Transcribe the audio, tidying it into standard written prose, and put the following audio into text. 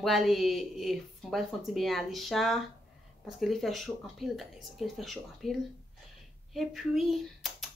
M pral fè yon ti benyen Alisha. Paske li fè cho anpil, guys. Ok, li fè cho anpil. E pi.